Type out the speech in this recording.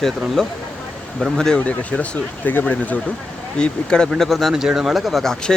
క్షేత్రంలో బ్రహ్మదేవుడి యొక్క శిరస్సు తెగబడిన చోటు. ఇక్కడ పిండ ప్రదానం చేయడం వల్ల ఒక అక్షయ.